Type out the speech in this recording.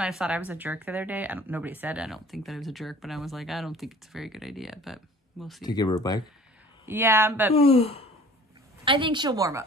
I thought I was a jerk the other day. Nobody said I don't think that I was a jerk, but I was like, I don't think it's a very good idea, but we'll see. To give her a bike? Yeah, but I think she'll warm up.